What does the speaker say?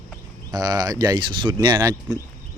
ใหญ่สุดๆเนี่ยนะ